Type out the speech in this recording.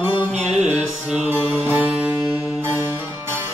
Yesu.